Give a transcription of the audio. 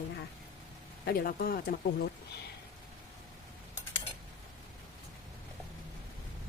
นะคะ แล้วเดี๋ยวเราก็จะมาปรุงรส